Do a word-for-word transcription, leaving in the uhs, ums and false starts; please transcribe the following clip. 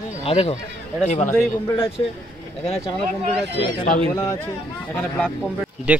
আর দেখো এটা সুন্দরী পমফ্রেট আছে, এখানে চাঁদা পমফ্রেট আছে, এখানে ভোলা আছে, এখানে ব্ল্যাক পমফ্রেট।